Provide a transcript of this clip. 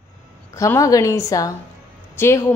खमा गणी सा, जय हो।